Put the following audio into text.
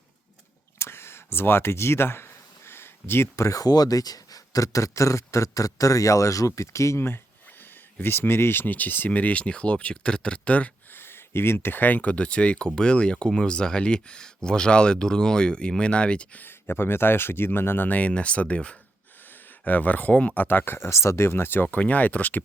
Звати діда. Дід приходить, тр-тр-тр, тр-тр-тр, я лежу під кіньми. Вісьмирічний чи сімирічний хлопчик тр-тр-тр. І він тихенько до цієї кобили, яку ми взагалі вважали дурною. І ми навіть, я пам'ятаю, що дід мене на неї не садив верхом, а так садив на цього коня і трошки.